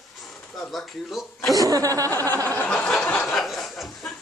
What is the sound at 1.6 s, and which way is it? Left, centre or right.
Speech, right.